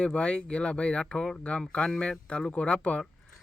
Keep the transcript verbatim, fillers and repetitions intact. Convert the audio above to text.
ભાઈ ગેલાભાઈ રાઠોડ, ગામ કાનમેર, તાલુકો રાપર.